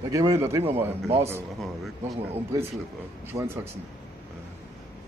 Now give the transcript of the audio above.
Da gehen wir hin, da trinken wir mal. Maß. Machen wir wirklich. Machen wir. Um Brezel, Schweinshaxen.